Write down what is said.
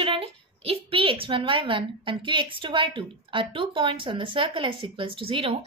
చూడండి, if P x1 y1 and Q x2 y2 are two points on the circle S equals to 0,